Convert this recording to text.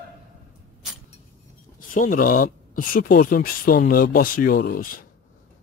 Sonra suportun pistonunu basıyoruz.